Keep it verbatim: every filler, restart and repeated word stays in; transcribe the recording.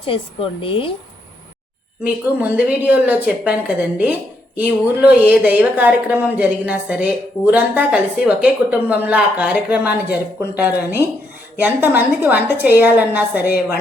చేసుకోండి. మీకు ముందు వీడియోల్లో చెప్పాను కదండి, ఈ ఊర్లో ఏ దైవ కార్యక్రమం జరిగినా సరే ఊరంతా కలిసి ఒకే కుటుంబంలో ఆ కార్యక్రమాన్ని జరుపుకుంటారు అని. ఎంతమందికి వంట చేయాలన్నా సరే.